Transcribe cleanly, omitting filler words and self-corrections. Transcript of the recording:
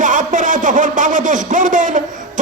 আপনারা যখন বাংলাদেশ গড়বেন।